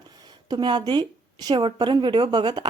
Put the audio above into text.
तुम्ही आधी शेवटपर्यंत व्हिडिओ बघत.